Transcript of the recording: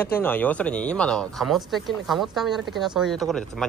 というのは要するに今の貨物ターミナル的なそういうところです。まあ、